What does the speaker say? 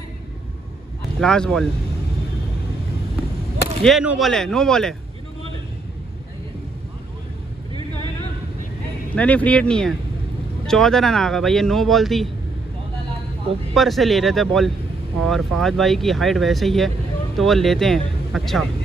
Last ball, ये no ball है, no ball है, नहीं नहीं फ्री हिट नहीं है। 14 रन आ गए भाई, ये नो बॉल थी, ऊपर से ले रहे थे बॉल, और फहद भाई की हाइट वैसे ही है तो वो लेते हैं। अच्छा।